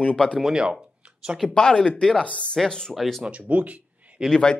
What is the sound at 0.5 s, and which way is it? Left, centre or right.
Speech, right.